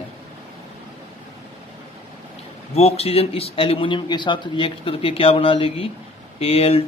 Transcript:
वो ऑक्सीजन इस एल्यूमिनियम के साथ रिएक्ट करके क्या बना लेगी, Al।